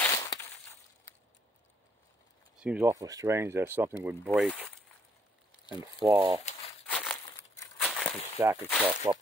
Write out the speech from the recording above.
Seems awful strange that something would break and fall and stack itself up.